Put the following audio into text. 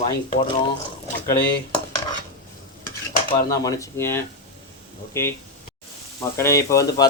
வாங்கி போடணும் மக்களே. தப்பாக இருந்தால் மன்னிச்சுக்கங்க. ஓகே மக்களே, இப்போ வந்து.